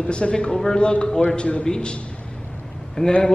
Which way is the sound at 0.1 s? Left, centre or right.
Left.